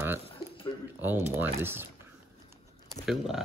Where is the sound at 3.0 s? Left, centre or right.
Centre.